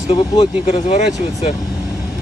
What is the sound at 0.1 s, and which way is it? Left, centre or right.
Speech, left.